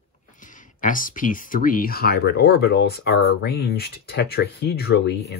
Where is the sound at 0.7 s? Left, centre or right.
Left.